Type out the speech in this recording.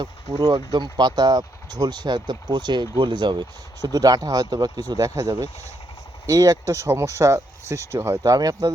পুরো একদম পাতা ঝলসে একদম পচে গলে যাবে, শুধু ডাঁটা হয়তো বা কিছু দেখা যাবে। এই একটা সমস্যা সৃষ্টি হয়। তো আমি আপনাদের